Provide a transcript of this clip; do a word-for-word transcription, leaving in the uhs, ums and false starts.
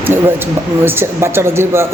বাচ্চাটা যে।